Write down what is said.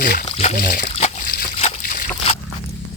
เสียงหม้อ